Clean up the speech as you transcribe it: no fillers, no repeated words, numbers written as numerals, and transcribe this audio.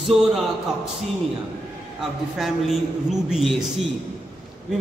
Ixora coccinea of the family Rubiaceae. We